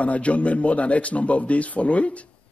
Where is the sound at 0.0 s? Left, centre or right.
Left.